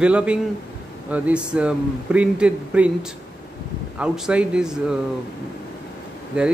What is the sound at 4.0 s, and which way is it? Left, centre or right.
A man's voice, centre.